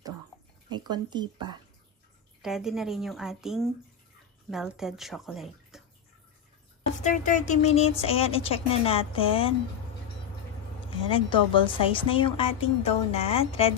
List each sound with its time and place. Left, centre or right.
0.7 s speech: centre
2.4 s a woman's voice: centre
7.0 s a woman's voice: centre
11.0 s a woman's voice: centre